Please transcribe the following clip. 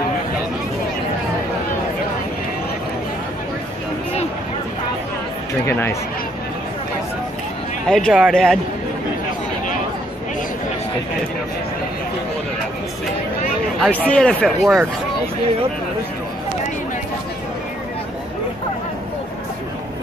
Drinking ice. Hey, Jordan. I'm seeing if it works.